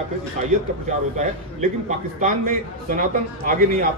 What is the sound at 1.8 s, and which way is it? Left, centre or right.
A man's voice, right.